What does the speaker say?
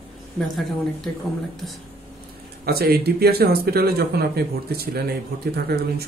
ব্যথাটা অনেকটাই কম লাগতেছে। আচ্ছা, এই ডিপিআরসি হসপিটালে যখন আপনি ভর্তি ছিলেন, এই ভর্তি থাকাকালীন